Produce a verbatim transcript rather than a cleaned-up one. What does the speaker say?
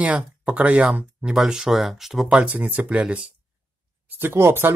По краям небольшое, чтобы пальцы не цеплялись. Стекло абсолютно.